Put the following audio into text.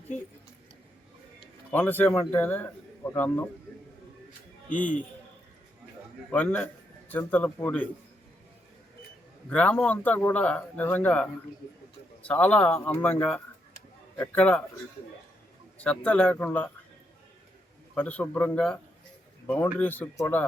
కోనసీమ అంటేనే ఒక అందం. ఈ వన్నె చింతలపూడి గ్రామం అంతా కూడా నిజంగా చాలా అందంగా, ఎక్కడ చెత్త లేకుండా పరిశుభ్రంగా, బౌండరీస్ కూడా.